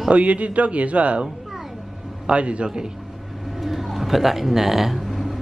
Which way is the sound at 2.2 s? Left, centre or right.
Right.